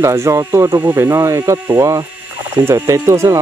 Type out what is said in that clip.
Đã do tua cho bố bé nó có tua hiện giờ tết tua sẽ là.